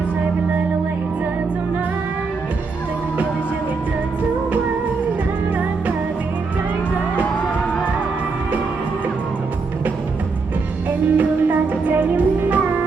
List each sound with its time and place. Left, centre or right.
10.8 s music: right